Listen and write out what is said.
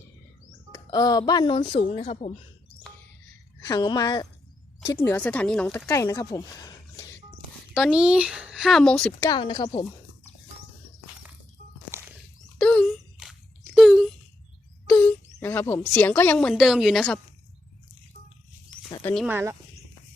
บ้านโนนสูงนะครับผม ห่างออกมา ทิศเหนือสถานีหนองตะไก้นะครับผม ตอนนี้5:19นะครับผม ตึง ตึง ตึงนะครับผม เสียงก็ยังเหมือนเดิมอยู่นะครับ ตอนนี้มาแล้ว